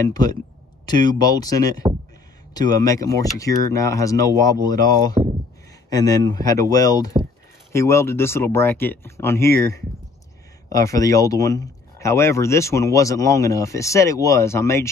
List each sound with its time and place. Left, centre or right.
0.1 s speech: centre
5.2 s a sound: right
5.9 s speech: centre
10.7 s speech: centre